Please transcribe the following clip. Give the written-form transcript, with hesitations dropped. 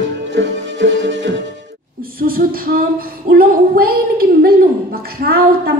U Soso Tham u long uwei na ki myllung ba khraw tam.